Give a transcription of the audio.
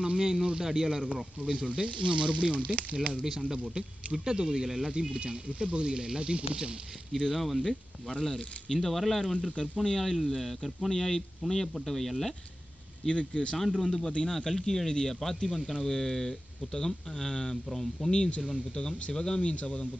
நம்ம ஏன் இன்னொருட்ட அடியாளாக இருக்கிறோம் அப்படின்னு சொல்லிட்டு இவங்க மறுபடியும் வந்துட்டு எல்லாருக்கிட்டையும் சண்டை போட்டு விட்ட தொகுதிகளை எல்லாத்தையும் பிடிச்சாங்க. விட்ட பகுதிகளை எல்லாத்தையும் பிடிச்சாங்க. இதுதான் வந்து வரலாறு. இந்த வரலாறு வந்துட்டு கற்பனையாய் புனையப்பட்டவை அல்ல. இதுக்கு சான்று வந்து பார்த்திங்கன்னா கல்கி எழுதிய பார்த்திபன் கனவு புத்தகம், அப்புறம் பொன்னியின் செல்வன் புத்தகம், சிவகாமியின் சபதம்.